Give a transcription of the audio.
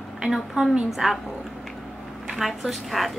I know pomme means apple. My plush cat